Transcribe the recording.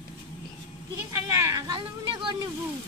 কিরে কানা, আগাল মনে করে নিবু।